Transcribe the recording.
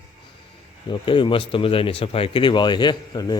જો કેવી મસ્ત મજાની સફાઈ કરી વાળી છે અને.